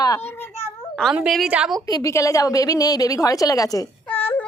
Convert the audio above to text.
আমি বেবি যাবো কি বিকেলে যাবো, বেবি নেই, বেবি ঘরে চলে গেছে।